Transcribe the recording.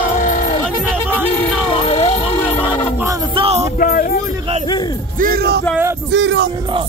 Wangue moto kwanza, sawa. Zero, zero.